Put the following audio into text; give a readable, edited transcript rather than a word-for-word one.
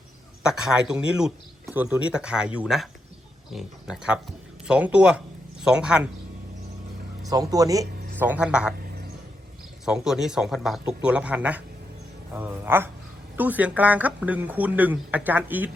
ตะข่ายตรงนี้หลุด ส่วนตัวนี้ตะข่ายอยู่นะ นี่นะครับสองตัว2,000สองตัวนี้2,000 บาทสองตัวนี้2,000 บาท ตกตัวละพันนะ เอออ่ะตู้เสียงกลางครับ1คูณ1อาจารย์อีท